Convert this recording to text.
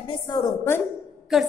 में स्वरोपण कर।